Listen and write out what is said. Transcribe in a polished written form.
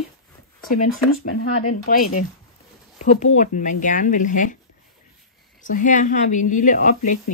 Til man synes, man har den bredde på borden, man gerne vil have. Så her har vi en lille oplægning.